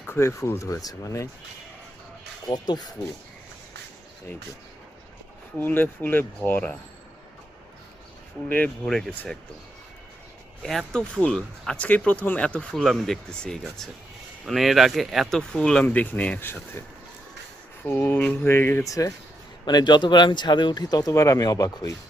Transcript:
হয়ে ফুল ধরেছে, মানে কত ফুল, এই যে ফুলে ফুলে ভরা, ফুলে ভরে গেছে একদম। এত ফুল, আজকেই প্রথম এত ফুল আমি দেখতেছি এই গাছে, মানে এর আগে এত ফুল আমি দেখিনি একসাথে। ফুল হয়ে গেছে, মানে যতবার আমি ছাদে উঠি ততবার আমি অবাক হই।